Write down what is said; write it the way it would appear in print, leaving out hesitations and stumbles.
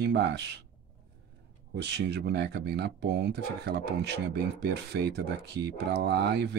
Embaixo. Rostinho de boneca bem na ponta, fica aquela pontinha bem perfeita daqui pra lá e vem.